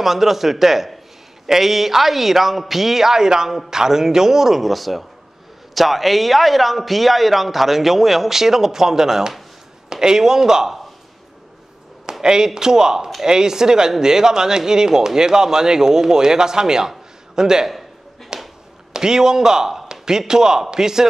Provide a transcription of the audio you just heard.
만들었을 때 AI랑 BI랑 다른 경우를 물었어요. 자, AI랑 BI랑 다른 경우에 혹시 이런 거 포함되나요? A1과 A2와 A3가 있는데 얘가 만약에 1이고 얘가 만약에 5고 얘가 3이야. 근데 B1과 B2와 B3가